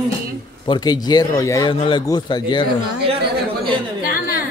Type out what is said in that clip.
Sí. Porque es hierro y a ellos no les gusta el hierro. Cama.